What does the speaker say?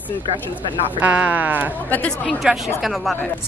And Gretchen's, but not for But this pink dress, she's gonna love it.